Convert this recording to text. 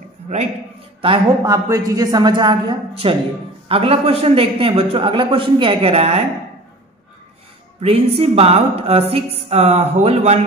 Right. तो I hope आपको ये चीजें समझ आ गया। चलिए अगला क्वेश्चन देखते हैं बच्चों। अगला क्वेश्चन क्या कह रहा है, Princy bought 6 whole 1।